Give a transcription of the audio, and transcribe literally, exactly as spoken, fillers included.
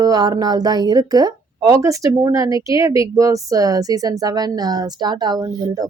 ஆறு நாள் தான் இருக்குது. ஆகஸ்ட் மூணு அன்னைக்கே Bigg Boss season seven start ஆகும்னு சொல்லிட்டு.